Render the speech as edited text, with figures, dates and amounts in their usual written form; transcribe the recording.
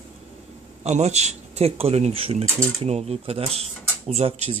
Amaç tek koloni düşürmek. Mümkün olduğu kadar uzak çizgi.